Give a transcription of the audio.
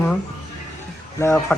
એટલે.